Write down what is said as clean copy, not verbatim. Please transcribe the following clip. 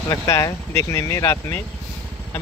लगता है देखने में रात में।